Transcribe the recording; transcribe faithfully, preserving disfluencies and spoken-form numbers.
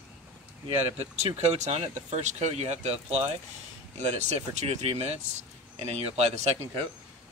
You gotta put two coats on it. The first coat you have to apply, and let it sit for two to three minutes, and then you apply the second coat.